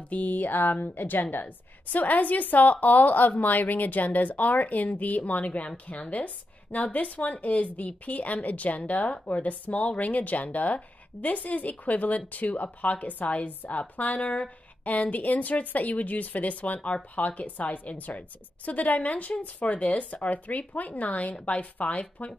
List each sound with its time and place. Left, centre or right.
0.1 s a woman's voice: left